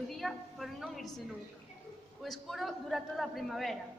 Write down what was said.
O día para non irse nunca. O escuro dura toda a primavera.